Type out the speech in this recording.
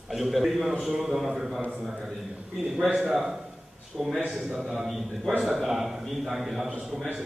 Agli operatori derivano solo da una preparazione accademica. Quindi questa scommessa è stata vinta. E poi è stata vinta anche l'altra scommessa.